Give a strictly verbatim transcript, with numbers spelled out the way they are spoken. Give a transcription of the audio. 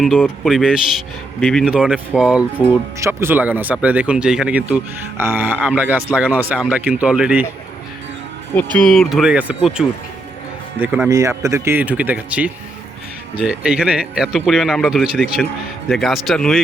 সুন্দর পরিবেশ, বিভিন্ন ধরনের ফল ফুল সব কিছু লাগানো আছে। আপনারা দেখুন যে এখানে কিন্তু আহ, আমড়া গাছ লাগানো আছে। আমরা কিন্তু অলরেডি প্রচুর ধরে গেছে, প্রচুর। দেখুন, আমি আপনাদেরকে ঢুকে দেখাচ্ছি যে এইখানে এত পরিমাণে আমরা ধরেছি, দেখছেন যে গাছটা নুয়ে।